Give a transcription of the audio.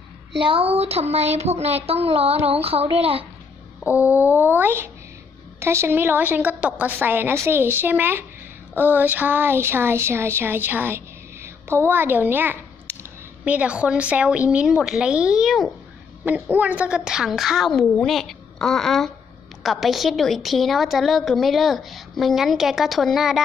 แล้วทำไมพวกนายต้องล้อน้องเขาด้วยล่ะ โอ๊ย ถ้าฉันไม่ล้อฉันก็ตกกระแสนะสิใช่ไหม เออใช่ใช่ใช่ใช่ใช่ เพราะว่าเดี๋ยวเนี้ย มีแต่คนแซวอีมิ้นหมดแล้ว มันอ้วนซะกระถังข้าวหมูเนี่ยอ๋อ กลับไปคิดดูอีกทีนะว่าจะเลิกหรือไม่เลิก ไม่งั้นแกก็ทนหน้าได้